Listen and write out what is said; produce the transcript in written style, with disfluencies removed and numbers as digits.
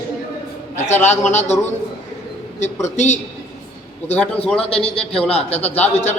याचा राग मनात धरून ते प्रति उद्घाटन सोहळा त्यांनी जे ठेवला त्याचा जा विचार.